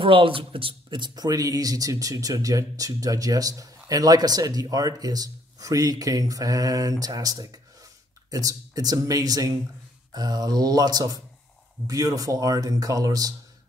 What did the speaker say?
Overall, it's pretty easy to digest. And like I said, the art is freaking fantastic. It's amazing. Lots of beautiful art and colors.